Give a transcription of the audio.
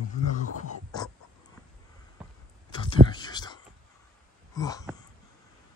信長公、あ、立ってない気がした。うわ。